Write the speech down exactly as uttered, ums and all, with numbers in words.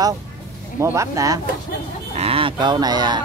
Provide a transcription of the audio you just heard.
Mua bắp nè. À cô này.